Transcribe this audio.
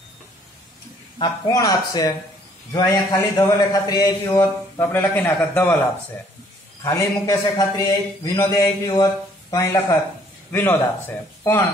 આ કોણ આપશે? જો અહીંયા ખાલી ધવલે ખાતરી આપી હોત તો આપણે લખી નાખત ધવલ આપશે. ખાલી મુકેશે ખાતરી વિનોદે આપી હોત તો અહીં લખત વિનોદ આપશે. પણ